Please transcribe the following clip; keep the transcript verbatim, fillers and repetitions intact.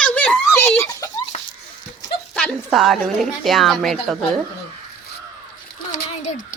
സാലുവിന് കിട്ടിയ ആമയിട്ടത്.